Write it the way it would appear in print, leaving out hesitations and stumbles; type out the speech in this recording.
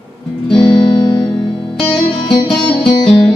(no speech)